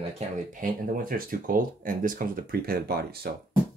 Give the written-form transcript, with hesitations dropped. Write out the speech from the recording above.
I can't really paint in the winter, it's too cold, and this comes with a pre-painted body, so.